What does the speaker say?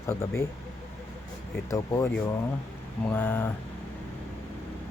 Kagabi. Ito po yung mga.